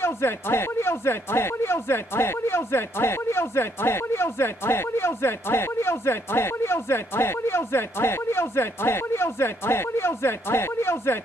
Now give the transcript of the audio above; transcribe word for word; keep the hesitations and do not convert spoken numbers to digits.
Else at ten, else at ten, else at ten, else at ten, else at ten, else at ten, else at ten, else at ten, else at ten, else at ten, else at ten.